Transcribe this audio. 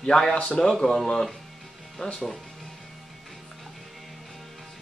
Yaya Sanogo on loan. Nice one.